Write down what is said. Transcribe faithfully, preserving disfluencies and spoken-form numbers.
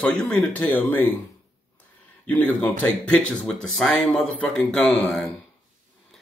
So you mean to tell me you niggas gonna take pictures with the same motherfucking gun?